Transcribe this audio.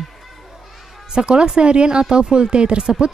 Sekolah seharian atau full day tersebut